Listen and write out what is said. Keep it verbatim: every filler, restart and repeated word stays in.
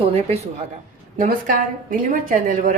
सोने पे सुहागा. नमस्कार, निलिमा चॅनलवर.